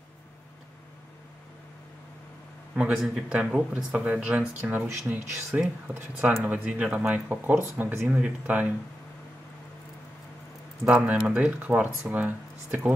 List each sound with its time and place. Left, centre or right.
2.7 s speech: centre
10.9 s speech: centre